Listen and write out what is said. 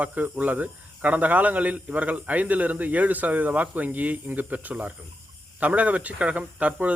வாக்கு உள்ளது. கடந்த காலங்களில் இவர்கள் 5-7% வாக்கு வங்கியை இங்கு பெற்றுள்ளார்கள். தமிழக வெற்றிக் கழகம் தற்பொழுது.